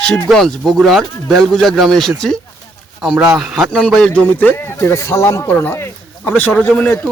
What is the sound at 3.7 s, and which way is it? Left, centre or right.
A man's voice, centre.